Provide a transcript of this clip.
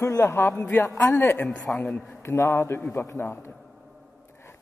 Fülle haben wir alle empfangen, Gnade über Gnade.